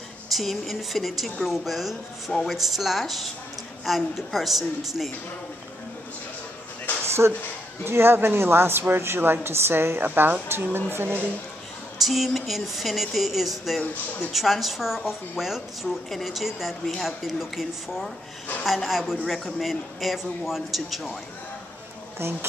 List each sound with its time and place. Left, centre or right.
0.3 s a woman's voice: centre
7.2 s speech: right
12.0 s a woman's voice: centre